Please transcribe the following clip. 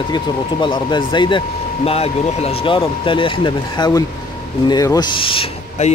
نتيجة الرطوبة الأرضية الزايدة مع جروح الأشجار، وبالتالي إحنا بنحاول نرش اي.